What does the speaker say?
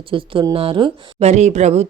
చూస్తున్నారు. మరి ప్రభుత్వం.